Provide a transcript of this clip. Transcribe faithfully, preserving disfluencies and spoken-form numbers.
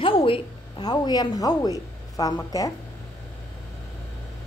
هوي هوي يا مهوي، فاهمة كيف؟